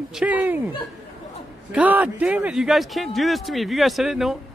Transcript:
Ching. God damn it, you guys can't do this to me. If you guys said it, no.